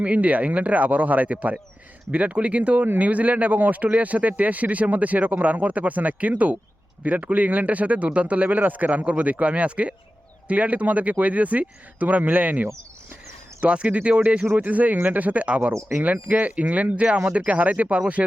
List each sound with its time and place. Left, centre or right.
0.0 s speech: right
13.6 s speech: right